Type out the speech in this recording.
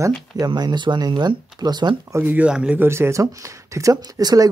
1 या -1 and 1 +1, अघि यो हामीले गरिसकेका छौँ, ठिक छ। यसको लागि।